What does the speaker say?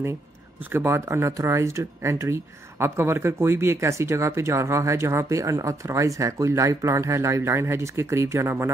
उसके बाद unauthorised entry, आपका वर्कर कोई भी एक ऐसी जगह पे जा रहा है जहाँ पे अनऑथराइज है, कोई लाइव प्लांट है, लाइव लाइन है जिसके करीब जाना मना।